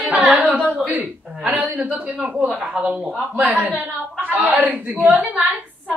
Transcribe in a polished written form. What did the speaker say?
Fiiri, ani adina dadka inaan ku wada dhex hadalno ma ahayn. Arrin degan. Gooni maalin kasta.